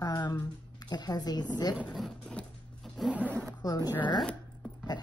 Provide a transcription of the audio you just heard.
It has a zip closure. It